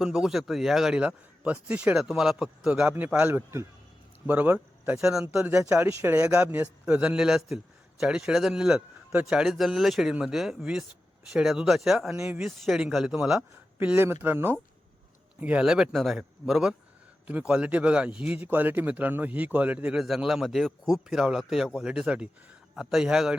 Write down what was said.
पण बघू शकता, या गाडीला 35 शेळ्या तुम्हाला फक्त गाभणी पाहायला भेटतील, बरोबर. त्याच्यानंतर ज्या 40 शेळ्या या गाभणी जनलेल्या असतील, 40 शेळ्या जनलेल्या आहेत, तर 40 जनलेल्या शेळींमध्ये 20 शेळ्या दुधाच्या आणि 20 शेळींखाली तुम्हाला पिल्ले मित्रांनो घ्यायला भेटणार आहेत, बरोबर. तुम्ही क्वालिटी बघा. ही जी क्वालिटी मित्रांनो, ही क्वालिटी तिकडे जंगलामध्ये खूप फिरावं लागतं या क्वालिटीसाठी. आता ह्या गाडी.